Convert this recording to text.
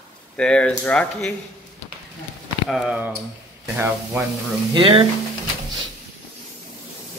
There's Rocky. They have one room here.